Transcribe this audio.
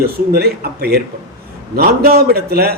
சூழ்நிலை அப்ப ஏற்படும். 4ஆம் இடத்துல